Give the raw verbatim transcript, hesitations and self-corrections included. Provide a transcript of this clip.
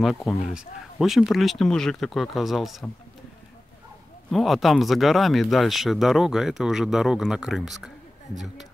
Знакомились. Очень приличный мужик такой оказался. Ну, а там за горами дальше дорога, это уже дорога на Крымск идет.